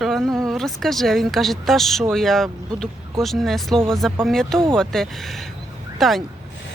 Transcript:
Ну, розкажи. А він каже, та що, я буду кожне слово запам'ятовувати. Тань,